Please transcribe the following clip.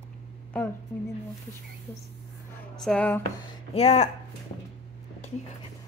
Oh, we need more fish videos. So, yeah. Can you go get